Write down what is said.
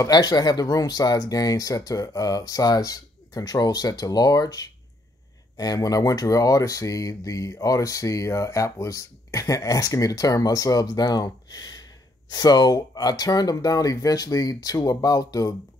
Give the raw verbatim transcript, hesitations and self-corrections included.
Actually, I have the room size gain set to uh, size control set to large. And when I went to Audyssey, the Audyssey uh, app was asking me to turn my subs down. So I turned them down eventually to about the